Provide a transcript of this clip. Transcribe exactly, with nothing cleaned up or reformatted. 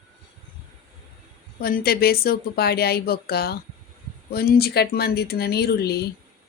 ಒಂತೆ ಬೇಸೊಪ್ಪು ಪಾಡಿ ಆಯಿ ಬೊಕ್ಕ ಒಂಜಿ ಕಟ್ ಮಂದಿತ್ತಿನ ನೀರುಳ್ಳಿ.